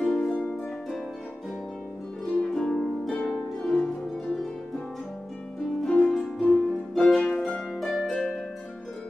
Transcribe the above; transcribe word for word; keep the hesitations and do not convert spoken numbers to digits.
(no speech)